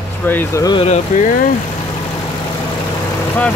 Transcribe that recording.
Let's raise the hood up here. If I